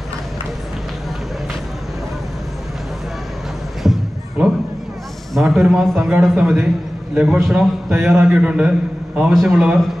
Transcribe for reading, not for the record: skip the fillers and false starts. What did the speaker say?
Hello, നാട്ടൊരുമ സംഘാടക സമിതി ലഘുഭക്ഷണം തയ്യാറാക്കിയിട്ടുണ്ട്. ആവശ്യമുള്ളവർ.